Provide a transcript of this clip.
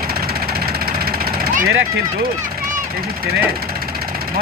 এরা খেলতো এই সিস্টেমে।